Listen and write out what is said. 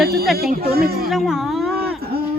Tsis txawj ceev tuav mej tsis zoo os.